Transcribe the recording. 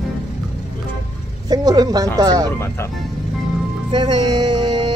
그렇죠. 생물은 많다. 아, 생물은 많다. 세세.